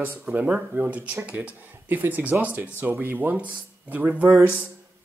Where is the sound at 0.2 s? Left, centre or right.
Right.